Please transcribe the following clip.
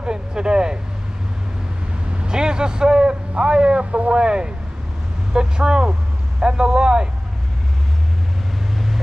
Today. Jesus saith, I am the way, the truth, and the life.